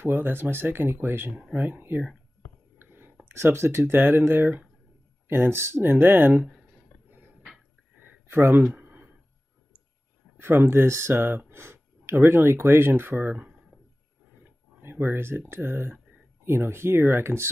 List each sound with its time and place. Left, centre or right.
0.0 s speech: right
2.8 s whispering: right
3.3 s speech: right
7.1 s a sound: right
8.7 s a sound: right
10.3 s speech: right
14.8 s speech: right